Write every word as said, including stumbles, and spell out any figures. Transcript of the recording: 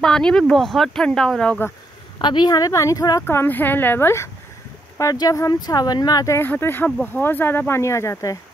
पानी भी बहुत ठंडा हो रहा होगा। अभी यहाँ पे पानी थोड़ा कम है लेवल, पर जब हम सावन में आते हैं यहाँ तो यहाँ बहुत ज़्यादा पानी आ जाता है।